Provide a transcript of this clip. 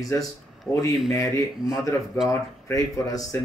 Jesus. Holy Mary, Mother of God, pray for us.